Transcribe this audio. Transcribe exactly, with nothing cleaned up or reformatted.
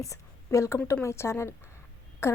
Welcome to my channel.